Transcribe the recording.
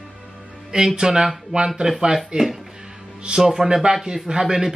Inktoner 135A. So from the back, if you have any